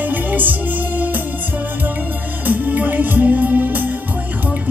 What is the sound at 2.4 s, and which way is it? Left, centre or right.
Music, right.